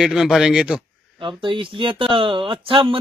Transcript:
Rate में भरेंगे तो। अब तो इसलिए तो अच्छा।